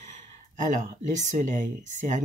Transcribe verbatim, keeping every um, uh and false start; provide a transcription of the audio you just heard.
Alors, les soleils, c'est un